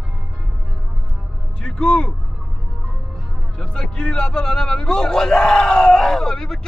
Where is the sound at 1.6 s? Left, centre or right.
Centre.